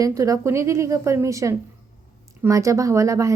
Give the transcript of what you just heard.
तुला कुणी दिली ग परमिशन माझ्या भावाला बाहेर?